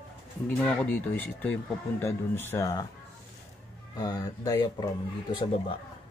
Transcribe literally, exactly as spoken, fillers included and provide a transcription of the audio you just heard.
Ang ginawa ko dito is ito yung pupunta dun sa uh, diaphragm dito sa baba.